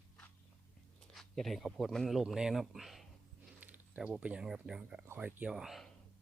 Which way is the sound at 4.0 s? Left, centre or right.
Centre.